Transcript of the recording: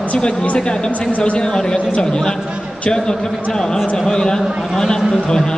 接個儀式嘅，咁請首先我哋嘅工作人員啦，將個 coming tower 啦就可以啦，慢慢啦到台下。